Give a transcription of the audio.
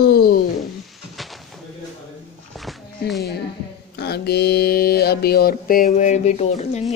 आगे अभी और पेड़ वेड़ भी तोड़ लेंगे।